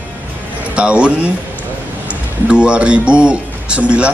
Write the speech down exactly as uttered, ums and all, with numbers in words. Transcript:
Tahun dua ribu sembilan.